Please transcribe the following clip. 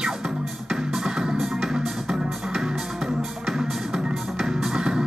(no speech)